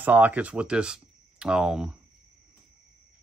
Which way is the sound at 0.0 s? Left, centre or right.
Centre.